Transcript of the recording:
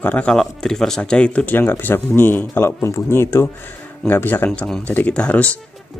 Karena kalau driver saja itu dia nggak bisa bunyi, kalaupun bunyi itu nggak bisa kenceng. Jadi kita harus